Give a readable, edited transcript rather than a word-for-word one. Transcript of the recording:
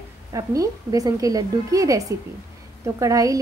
अपनी बेसन के लड्डू की रेसिपी। तो कढ़ाई।